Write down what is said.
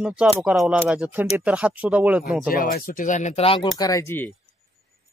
चालू करावं लागायचं. थंडीत तर हात सुद्धा वळत नव्हतं बघा. जेवाय सुट्टी झाल्यानंतर आंघोळ करायची.